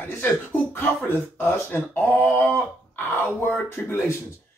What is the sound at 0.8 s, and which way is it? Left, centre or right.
Speech, left.